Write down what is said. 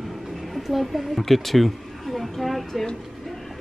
A blood bag. Get two. Okay, can I have two?